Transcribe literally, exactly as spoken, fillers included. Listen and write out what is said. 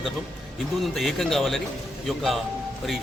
సందర్భం. హిందువులంతా ఏకం కావాలని ఈ యొక్క మరి.